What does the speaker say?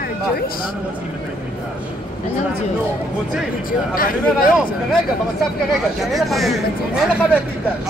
Jewish? I love Jewish. רוצים, אבל אני אומר היום, כרגע, במצב כרגע, שאין לך בית מקדש.